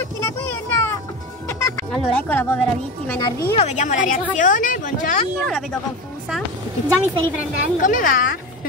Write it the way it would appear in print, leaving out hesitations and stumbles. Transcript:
Macchina quella! Allora, ecco la povera vittima in arrivo, vediamo la reazione. Buongiorno, la vedo confusa. Già mi stai riprendendo. Come va?